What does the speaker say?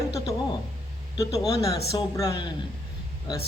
Totoo. Totoo na sobrang